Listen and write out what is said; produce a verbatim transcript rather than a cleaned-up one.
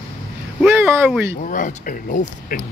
Where are we? We're at a loaf in